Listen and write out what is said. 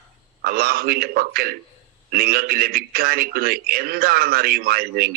അള്ളാഹുവിന്റെ പക്കൽ നിങ്ങൾക്ക് ലഭിക്കാനിരിക്കുന്നത് എന്താണെന്ന് അറിയുമായിരുന്നുവെങ്കിൽ.